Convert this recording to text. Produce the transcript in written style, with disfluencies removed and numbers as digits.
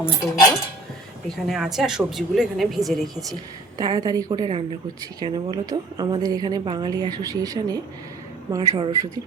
টমেটোগুলো এখানে আছে, আর সবজিগুলো এখানে ভেজে রেখেছি। তাড়াতাড়ি করে রান্না করছি কেন বলো তো? আমাদের এখানে বাঙালি অ্যাসোসিয়েশনে মা সরস্বতীর